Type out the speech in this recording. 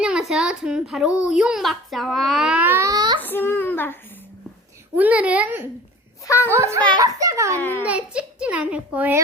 안녕하세요. 저는 바로 용박사와 신박사. 오늘은 성박사가 왔는데 찍진 않을 거예요.